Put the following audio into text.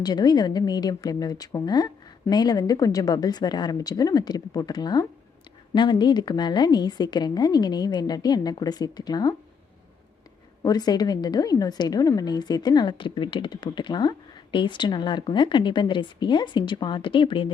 இதை வந்து மீடியம் ஃப்ளேமில் வச்சுக்கோங்க. மேலே வந்து கொஞ்சம் பபிள்ஸ் வர ஆரம்பிச்சதும் நம்ம திருப்பி போட்டுடலாம். நான் வந்து இதுக்கு மேலே நெய் சேர்க்குறேங்க. நீங்கள் நெய் வேண்டாட்டி எண்ணெய் கூட சேர்த்துக்கலாம். ஒரு சைடு வெந்ததும் இன்னொரு சைடும் நம்ம நெய் சேர்த்து நல்லா திருப்பி விட்டு எடுத்து போட்டுக்கலாம். டேஸ்ட்டு நல்லா இருக்குங்க. கண்டிப்பாக இந்த ரெசிபியை செஞ்சு பார்த்துட்டு எப்படி.